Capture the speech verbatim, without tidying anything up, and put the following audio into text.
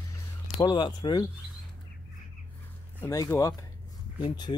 Follow that through, and they go up into